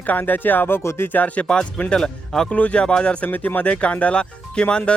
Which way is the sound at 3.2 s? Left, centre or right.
Left.